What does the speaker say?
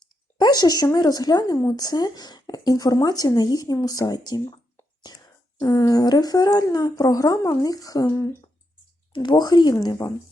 Перше, що ми розглянемо, це інформацію на їхньому сайті. Реферальна програма в них двохрівнева.